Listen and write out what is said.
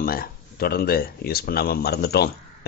நம்ம தொடர்ந்து யூஸ் பண்ணாமல் மறந்துட்டோம்.